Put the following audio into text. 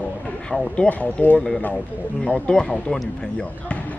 好多好多的老婆，好多好多女朋友。